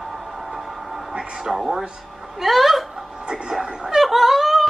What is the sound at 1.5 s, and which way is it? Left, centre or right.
A man's voice, centre.